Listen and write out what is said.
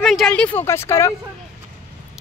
जल्दी फोकस करो।